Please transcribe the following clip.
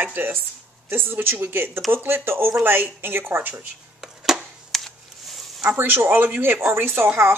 Like this. This is what you would get. The booklet, the overlay, and your cartridge. I'm pretty sure all of you have already saw how